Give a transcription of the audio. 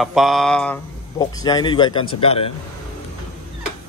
Apa boxnya ini juga ikan segar ya.